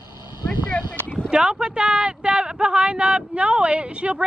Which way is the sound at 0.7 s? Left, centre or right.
Left.